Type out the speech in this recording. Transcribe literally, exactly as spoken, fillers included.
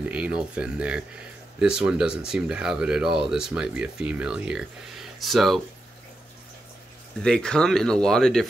Anal fin there. This one doesn't seem to have it at all. This might be a female here. So they come in a lot of different